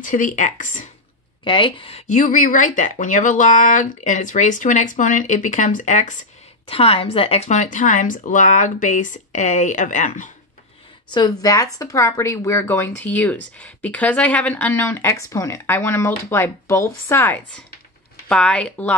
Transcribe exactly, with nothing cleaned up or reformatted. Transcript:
To the x. Okay, you rewrite that. When you have a log and it's raised to an exponent, it becomes x times that exponent times log base a of m. So that's the property we're going to use. Because I have an unknown exponent, I want to multiply both sides by log.